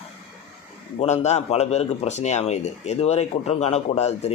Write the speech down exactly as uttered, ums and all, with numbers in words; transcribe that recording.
குணம்தான் பல பேருக்கு பிரச்சனையாக அமையுது. எதுவரை குற்றம் காணக்கூடாது தெரியும்.